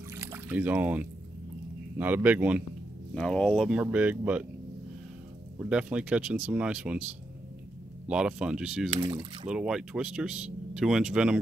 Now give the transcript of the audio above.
He's on. Not a big one. Not all of them are big, but we're definitely catching some nice ones. A lot of fun just using little white twisters, 2-inch Venom.